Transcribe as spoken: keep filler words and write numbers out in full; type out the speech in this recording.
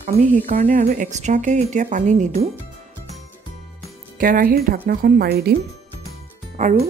আমি সেইকাৰণে আৰু এক্সট্ৰাকৈ এতিয়া পানী নিদিওঁ। কেৰাহীৰ ঢাকনাখন মাৰি দিম আৰু।